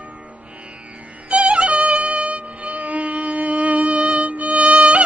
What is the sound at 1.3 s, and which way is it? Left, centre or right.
Music, right.